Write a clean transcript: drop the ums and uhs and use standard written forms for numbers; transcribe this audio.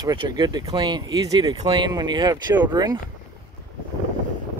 Which are good to clean, easy to clean when you have children.